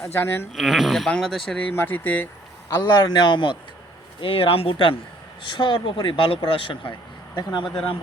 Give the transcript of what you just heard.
জানেন যে বাংলাদেশের এই মাটিতে আল্লাহর নেয়ামত এই রামবুটান সর্বোপরি ভালো প্রদর্শন হয়। দেখেন আমাদের।